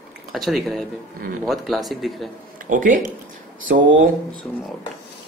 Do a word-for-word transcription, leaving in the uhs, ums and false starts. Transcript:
अच्छा दिख रहा है अभी, बहुत क्लासिक दिख रहा है। Okay, so zoom out.